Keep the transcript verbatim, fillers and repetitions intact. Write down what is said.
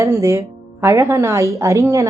வளர்ந்து அழகனாய் அறிஞனாய்.